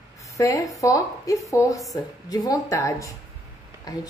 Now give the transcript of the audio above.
Fé, foco e força de vontade. A gente